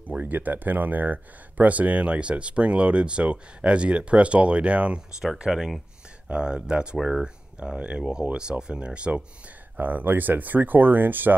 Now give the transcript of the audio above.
Where you get that pin on there, press it in. Like I said, it's spring loaded, so as you get it pressed all the way down, start cutting, that's where it will hold itself in there. So like I said, 3/4 inch.